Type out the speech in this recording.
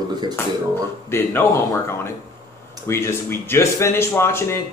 Look at the on. Did no homework on it. We just finished watching it.